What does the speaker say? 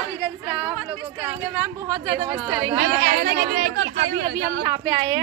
Experience रहा हम लोगों का। मैम बहुत ज्यादा मिस करेंगे। मैम ऐसा लग रहा है कि अभी अभी हम यहाँ पे आए हैं।